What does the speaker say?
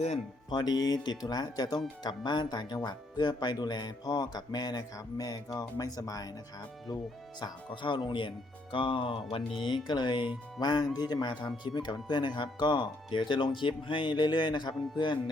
อนๆ พอดีติดธุระจะต้องกลับบ้านต่างจังหวัดเพื่อไปดูแลพ่อกับแม่นะครับ แม่ก็ไม่สบายนะครับ ลูกสาวก็เข้าโรงเรียน ก็วันนี้ก็เลยว่างที่จะมาทำคลิปให้กับเพื่อนๆนะครับ ก็เดี๋ยวจะลงคลิปให้เรื่อยๆนะครับเพื่อนๆ